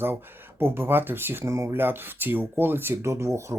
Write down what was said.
Повбивати всіх немовлят в цій околиці до 2 років.